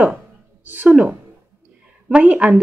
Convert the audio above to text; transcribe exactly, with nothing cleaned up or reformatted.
सुनो। वहीं।